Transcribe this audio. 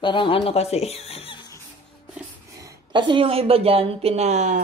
Parang ano kasi. Kasi yung iba dyan,